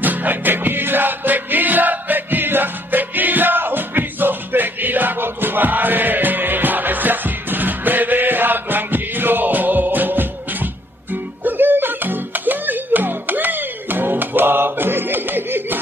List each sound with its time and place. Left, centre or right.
0.0 s music: right